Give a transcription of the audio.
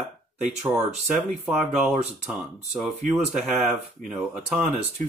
They charge $75 a ton. So if you was to have, you know, a ton is